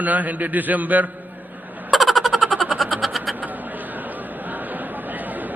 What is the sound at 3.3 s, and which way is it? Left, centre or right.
Chatter, right.